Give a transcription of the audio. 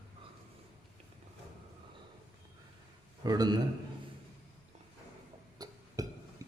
ഇവിടുന്ന്.